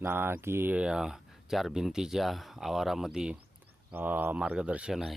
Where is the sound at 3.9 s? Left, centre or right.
Right; by 5.1 s centre.